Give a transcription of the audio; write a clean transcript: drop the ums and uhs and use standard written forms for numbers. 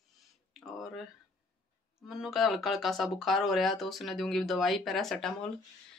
और मन्नू का हल्का हल्का सा बुखार हो रहा तो उसने दूंगी दवाई पैरासीटामोल।